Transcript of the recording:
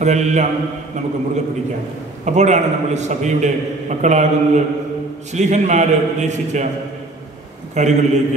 അതെല്ലാം നമുക്ക് മുറുകെ പിടിക്കാം. അപ്പോഴാണ് നമ്മൾ സഭയുടെ മക്കളാകുന്നത്. ശ്ലീഹന്മാർ ഉദ്ദേശിച്ച കാര്യങ്ങളിലേക്ക്.